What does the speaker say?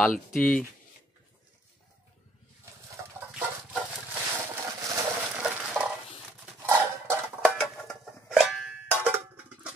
Balti.